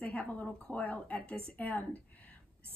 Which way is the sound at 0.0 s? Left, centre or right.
Left.